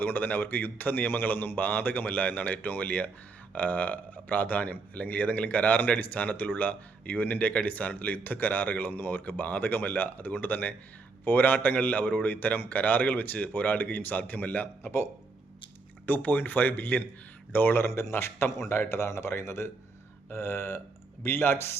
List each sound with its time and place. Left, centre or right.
0.0 s speech: left
16.0 s speech: left
17.8 s speech: left
18.9 s speech: left